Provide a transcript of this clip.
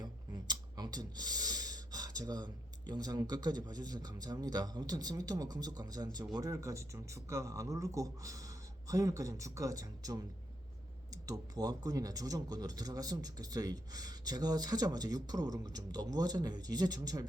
아무튼 제가 영상 끝까지 봐주셔서 감사합니다. 아무튼 스미토모 금속광산 월요일까지 좀 주가 안 오르고 화요일까지는 주가 좀 또 보합권이나 조정권으로 들어갔으면 좋겠어요. 제가 사자마자 6% 오른 건 좀 너무하잖아요. 이제 정찰.